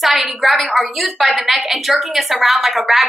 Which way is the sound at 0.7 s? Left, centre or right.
Centre.